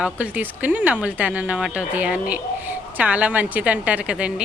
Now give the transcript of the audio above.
ఆకులు తీసుకుని నములుతానన్నమాట ఉదయాన్నే. చాలా మంచిది అంటారు కదండి.